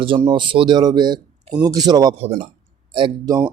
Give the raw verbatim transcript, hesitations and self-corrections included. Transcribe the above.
জন্য সৌদি আরবে কোনো কিছুর অভাব হবে না, একদম।